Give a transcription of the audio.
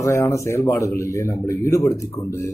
வகையான செயல்பாடுகளிலே நம்மளை ஈடுபடுத்தி கொண்டு.